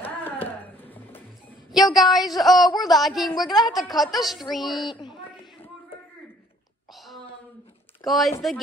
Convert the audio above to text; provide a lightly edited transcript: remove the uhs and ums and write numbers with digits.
Yo, guys, we're lagging. We're gonna have to cut the stream. Guys, the